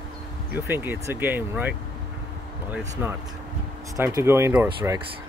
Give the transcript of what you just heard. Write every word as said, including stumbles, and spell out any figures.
You think it's a game, right? Well, it's not. It's time to go indoors, Rex.